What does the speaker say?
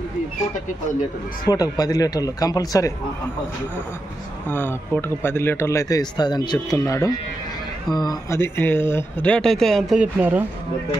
ఇది పూటకి 10 లీటర్లు. పూటకు 10 లీటర్లు కంపల్సరీ. కంపల్సరీ. పూటకు 10 లీటర్లు అయితే ఇస్తుందని చెప్తున్నాడు. అది రేట్ అయితే ఎంత చెప్పినారు? 70.